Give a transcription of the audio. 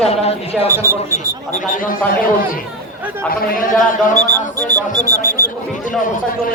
আপনার দৃষ্টি আকর্ষণ করছি। আমি কালীগঞ্জ সার্কেল বলছি। আসলে এখানে যারা জনগণ আসছে, দর্শক, তারা কিন্তু খুব বিচ্ছিন্ন অবস্থায় চলে।